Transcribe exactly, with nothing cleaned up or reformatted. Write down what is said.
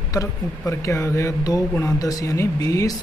ऊपर क्या आ गया, दो गुणा दस यानी बीस।